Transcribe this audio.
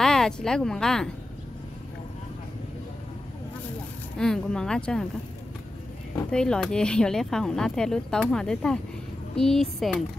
À, chỉ lấy của mình à. Ừ, của mình à cho thằng cái. Tôi lo gì, giờ lấy khá hồng la theo lúc tàu hoa tới ta. Y sen.